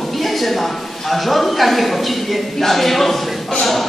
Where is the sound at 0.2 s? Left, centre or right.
Centre.